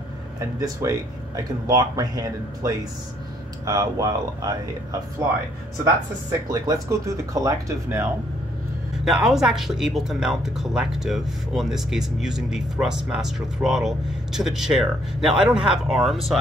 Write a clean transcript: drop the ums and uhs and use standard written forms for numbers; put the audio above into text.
And this way I can lock my hand in place while I fly. So that's the Cycliq. Let's go through the Collective now. Now I was actually able to mount the Collective, well in this case I'm using the Thrustmaster throttle, to the chair. Now I don't have arms, so